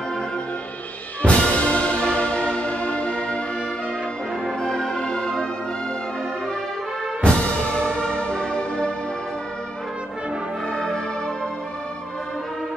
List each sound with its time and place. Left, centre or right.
1.2 s music: left
4.5 s music: centre
7.2 s music: left
10.7 s brass instrument: left